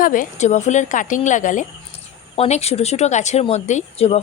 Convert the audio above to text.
ভাবে জবা ফুলের কাটিং লাগালে অনেক ছোটো ছোটো গাছের মধ্যেই জবা।